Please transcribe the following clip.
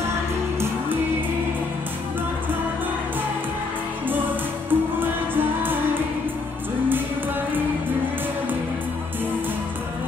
คนนี้ รักเธอ หมดหัวใจ จะมีไว้เพื่อมีเพียงแต่เธอ